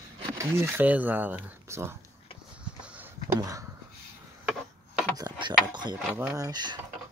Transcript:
Que fezada, pessoal. Vamos lá. Tentar puxar a correia para baixo.